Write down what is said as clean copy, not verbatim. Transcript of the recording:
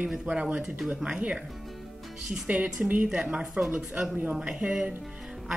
With what I wanted to do with my hair. She stated to me that my fro looks ugly on my head. I